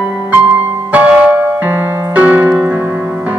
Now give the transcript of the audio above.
(no speech)